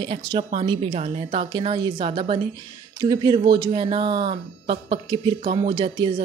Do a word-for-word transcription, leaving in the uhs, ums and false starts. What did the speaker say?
Extra पानी भी डालना है ताकि ना ये ज़्यादा बने, क्योंकि फिर वो जो है ना पक पक के फिर कम हो जाती है।